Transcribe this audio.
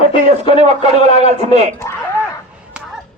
పూర్తి చేసుకుని ఒక్కడుగు లాగాల్సిందే.